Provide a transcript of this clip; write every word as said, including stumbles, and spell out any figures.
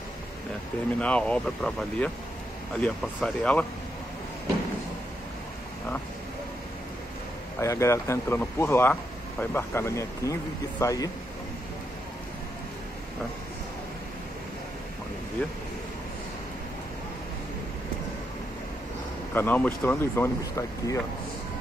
Né? Terminar a obra para valer. Ali a passarela. Tá? Aí a galera tá entrando por lá, vai embarcar na linha quinze e sair. Né? Podem ver. O canal mostrando os ônibus tá aqui, ó.